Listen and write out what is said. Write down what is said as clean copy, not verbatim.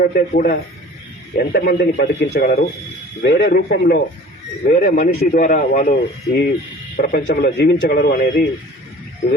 పోతే కూడా ఎంతమందిని బతికించగలరు, వేరే రూపంలో వేరే మనిషి ద్వారా వాళ్ళు ఈ ప్రపంచంలో జీవించగలరు అనేది.